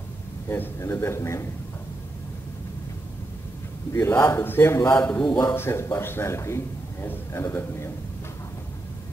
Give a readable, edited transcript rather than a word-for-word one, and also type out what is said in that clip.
has another name. The Lord, the same Lord who works as personality, has another name.